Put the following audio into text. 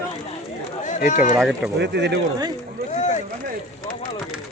এইটা বড়, আগেরটা বড়। যেটা বড়।